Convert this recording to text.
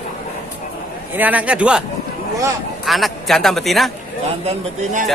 Ini anaknya dua. Dua. Anak jantan betina? Jantan betina.